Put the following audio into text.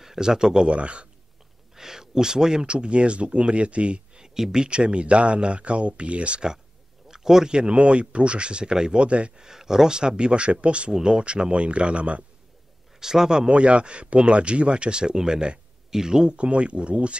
Zato govorah: u svojem ću gnjezdu umrijeti i bit će mi dana kao pijeska. Korijen moj pružaše se kraj vode, rosa bivaše posvu noć na mojim granama. Slava moja pomlađivaće se u mene i luk moj u ruci.